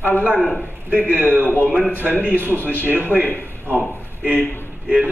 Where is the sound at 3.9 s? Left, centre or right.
Right.